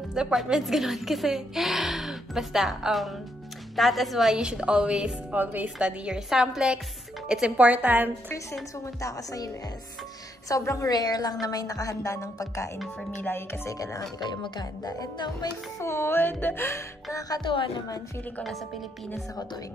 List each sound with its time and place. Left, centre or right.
0.1 s a woman's voice: centre
5.4 s speech: right
5.8 s a woman's voice: centre
8.8 s speech: left
10.5 s a woman's voice: left
10.9 s speech: left
13.2 s music: left
13.7 s a woman's voice: left
14.2 s speech: left
15.8 s music: left